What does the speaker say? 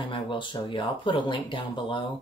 I will show you. I'll put a link down below.